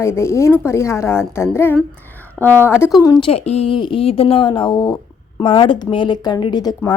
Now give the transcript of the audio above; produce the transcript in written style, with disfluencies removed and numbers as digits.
ಇದೆ. ಏನು ಪರಿಹಾರ ಅಂತಂದರೆ, ಅದಕ್ಕೂ ಮುಂಚೆ ಇದನ್ನು ನಾವು ಮಾಡಿದ ಮೇಲೆ ಕಂಡುಹಿಡಿಯೋದಕ್ಕೆ.